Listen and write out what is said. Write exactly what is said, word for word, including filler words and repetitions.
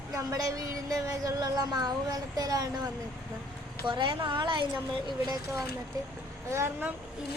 നമ്മുടെ വീടിന്റെ മുകളിലുള്ള മാവ് മരത്തിലാണ് വന്നിരിക്കുന്നത്. കുറേ നാളായി നമ്മൾ ഇവിടെയൊക്കെ വന്നിട്ട്. അത് കാരണം ഇനി.